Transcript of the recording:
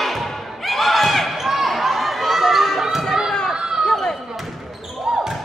Set it up. Kill it.